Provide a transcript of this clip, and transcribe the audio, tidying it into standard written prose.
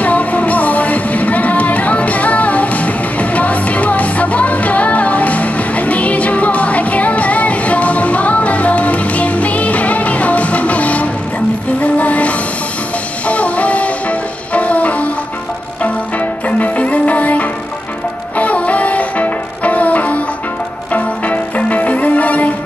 On for more, and I don't know what you want, I won't go. I need you more, I can't let it go. I'm all alone, you keep me hanging on for more. Got me feeling like, oh, oh, oh. Got me feeling like, oh, oh, oh. Got me feeling like.